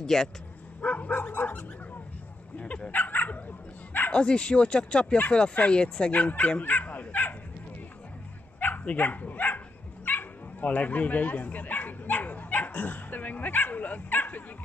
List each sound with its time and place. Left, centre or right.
0.0 s speech: centre
0.7 s dog: left
2.5 s speech: left
2.9 s bow-wow: left
4.1 s speech: left
6.6 s dog: left
8.5 s bow-wow: left
8.8 s dog: left
10.0 s bow-wow: left